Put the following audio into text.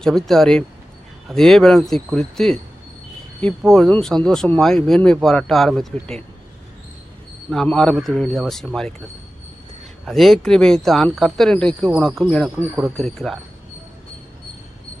ஜெபித்தாரே, அதே பலவீனத்தை குறித்து இப்பொழுதும் சந்தோஷமாய் மேன்மை பாராட்ட ஆரம்பித்து விட்டேன். நாம் ஆரம்பித்து விட வேண்டியது அவசியமாக இருக்கிறது. அதே கிருபையைத்தான் கர்த்தர் இன்றைக்கு உனக்கும் எனக்கும் கொடுத்திருக்கிறார்.